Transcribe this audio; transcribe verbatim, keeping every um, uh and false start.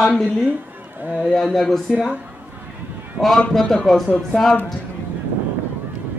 Family eh, ya Nyagosira, all protocols observed.